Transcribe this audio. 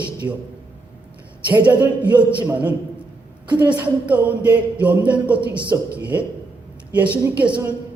것이지요. 제자들이었지만은 그들의 삶 가운데 염려하는 것도 있었기에 예수님께서는